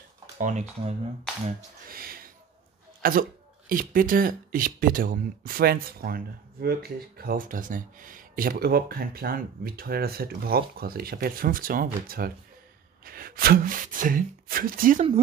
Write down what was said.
Auch nichts Neues, ne? Ne. Also, ich bitte um Friends, Freunde. Wirklich, kauft das nicht. Ich habe überhaupt keinen Plan, wie teuer das Set überhaupt kostet. Ich habe jetzt 15 Euro bezahlt. 15? Für diesen